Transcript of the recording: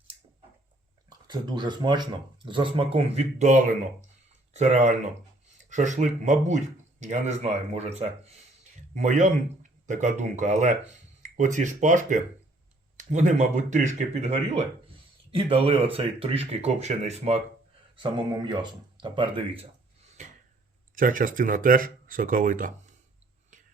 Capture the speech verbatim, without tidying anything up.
Це дуже смачно. За смаком віддалено. Це реально. Шашлик, мабуть, я не знаю, може, це моя така думка, але оці шпажки, вони, мабуть, трішки підгоріли і дали оцей трішки копчений смак самому м'ясу. Тепер дивіться. Ця частина теж соковита.